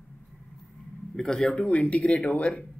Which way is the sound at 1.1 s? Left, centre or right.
Centre.